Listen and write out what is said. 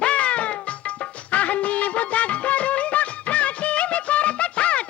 నీవు దగ్గరుండ నాకేమి కొరత.